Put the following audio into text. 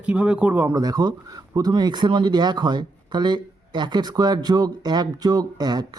কীভাবে করবো আমরা দেখো, প্রথমে এক্সের মান যদি 1 হয় তাহলে 1-এর স্কোয়ার যোগ 1 যোগ 1।